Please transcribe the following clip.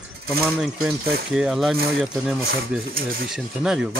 Tomando en cuenta que al año ya tenemos el bicentenario.